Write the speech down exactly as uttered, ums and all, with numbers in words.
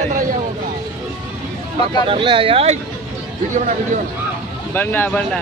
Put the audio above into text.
पकड़ ले यार, वीडियो बना, वीडियो बना। बनना बनना।